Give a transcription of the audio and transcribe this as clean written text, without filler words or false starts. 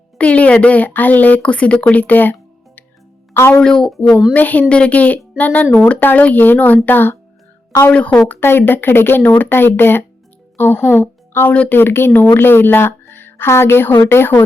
ತಿಳಿಯದೆ ಅಲ್ಲೇ ಕುಸಿದು ಕುಳಿತೆ. ಅವಳು ಒಮ್ಮೆ ಹಿಂದಿರುಗಿ ನನ್ನ ನೋಡ್ತಾಳೋ ಏನೋ ಅಂತ ಅವಳು ಹೋಗ್ತಾ ಇದ್ದ ಕಡೆಗೆ ನೋಡ್ತಾ ಇದ್ದೆ. ಓಹೋ, ಅವಳು ತಿರುಗಿ ನೋಡ್ಲೇ ಇಲ್ಲ, ಹಾಗೆ ಹೊರಟೇ ಹೋದ.